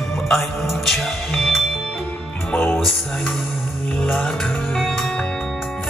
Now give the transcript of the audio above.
Ánh trăng màu xanh lá thư.